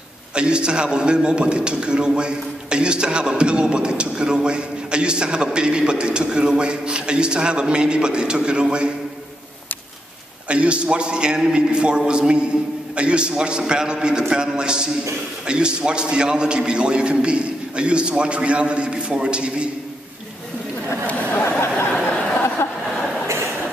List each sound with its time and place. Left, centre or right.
0.3 s a man's voice: centre
10.5 s a man's voice: right
21.4 s a sound: left